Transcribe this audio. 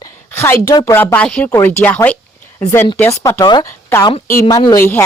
খাদ্যৰ পৰা বাহিৰ কৰি দিয়া হয়, যেন তেজপাতৰ কাম ইমান লৈহে।